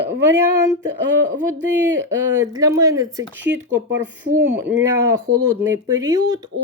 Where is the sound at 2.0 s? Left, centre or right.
Centre.